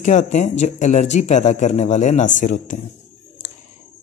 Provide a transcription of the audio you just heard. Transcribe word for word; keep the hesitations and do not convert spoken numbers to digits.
क्या होते हैं? जो एलर्जी पैदा करने वाले अनासर होते हैं।